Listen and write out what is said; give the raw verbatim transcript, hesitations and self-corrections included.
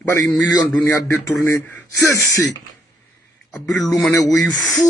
Bari million dunia détourné. C'est abiri lumane woyi fu.